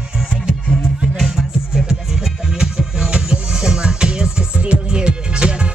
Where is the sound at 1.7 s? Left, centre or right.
Centre.